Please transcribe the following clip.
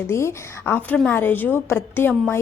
After marriage ప్రతి అమ్మాయి.